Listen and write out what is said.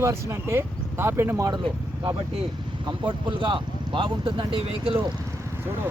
Version అంటే top end model కాబట్టి కంఫర్టబుల్గా బాగుంటుందండి వెహికల్. చూడు.